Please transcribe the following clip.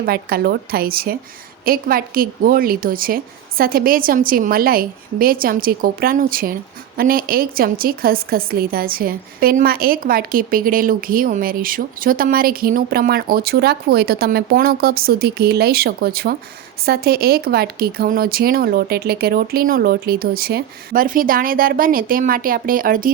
વાટકા લોટ થાય છે. એક વાટકી ગોળ લીધો છે, સાથે 2 ચમચી મલાઈ, 2 ચમચી કોપરાનું છીણ અને 1 ચમચી ખસખસ લીધા છે. પેનમાં એક વાટકી પીગળેલું ઘી ઉમેરીશું. જો તમારે ઘીનું પ્રમાણ ઓછું રાખવું હોય તો તમે પોણો કપ સુધી ઘી લઈ શકો છો. સાથે એક વાટકી ઘઉંનો ઝીણો લોટ એટલે કે રોટલીનો લોટ લીધો છે. બરફી દાણેદાર બને તે માટે આપણે અડધી